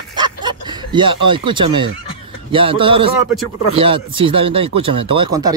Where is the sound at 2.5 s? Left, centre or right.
Centre.